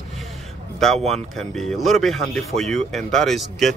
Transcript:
That one can be a little bit handy for you, and that is get.